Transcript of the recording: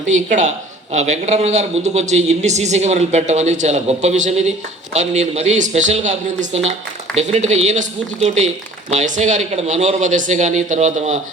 ఇక్కడ వెంకటరమణ గారు ముందుకు వచ్చి ఇన్ని సీసీ కెమెరాలు పెట్టడం అనేది చాలా గొప్ప విషయం. ఇది వారిని నేను మరీ స్పెషల్గా అభినందిస్తున్నా. డెఫినెట్గా ఈయన స్ఫూర్తితోటి మా ఎస్ఐ గారు ఇక్కడ మనోహరాబాద్ ఎస్ఐ కానీ, తర్వాత మా